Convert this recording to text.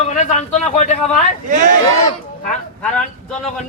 জনগণে জানতো না কয় টাকা ভাই, কারণ জনগণ।